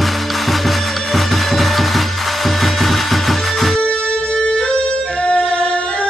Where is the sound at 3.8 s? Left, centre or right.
Left.